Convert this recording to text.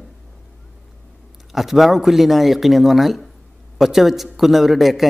അത്ബാഉ കുല്ലി നായിഖിൻ എന്ന് പറഞ്ഞാൽ ഒച്ച വെക്കുന്നവരുടെയൊക്കെ.